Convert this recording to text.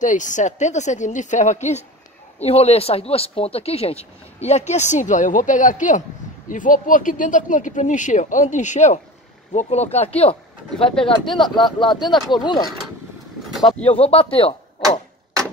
Tem 70 centímetros de ferro aqui. Enrolei essas duas pontas aqui, gente. E aqui é simples, ó. Eu vou pegar aqui, ó, e vou pôr aqui dentro da coluna aqui pra me encher, ó. Antes de encher, ó, vou colocar aqui, ó, e vai pegar lá dentro da coluna. E eu vou bater, ó, ó.